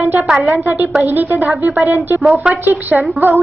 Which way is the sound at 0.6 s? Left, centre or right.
Right.